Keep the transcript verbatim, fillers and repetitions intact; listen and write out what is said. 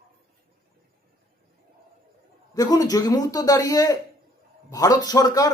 দেখুন, যে মুহূর্তে দাঁড়িয়ে ভারত সরকার।